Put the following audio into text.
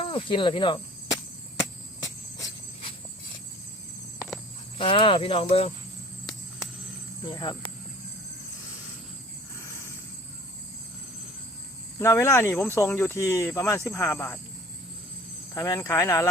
กินเหรอพี่น้อง พี่น้องเบิ้ง นี่ครับณเวลานี่ผมส่งอยู่ที่ประมาณ15 บาท ถ้าแม่นขายหนา